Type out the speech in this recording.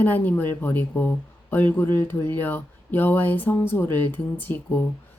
하나님을 버리고 얼굴을 돌려 여호와의 성소를 등지고.